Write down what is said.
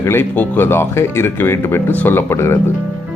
போக்குவதாக இருக்க வேண்டும் என்று சொல்லப்படுகிறது.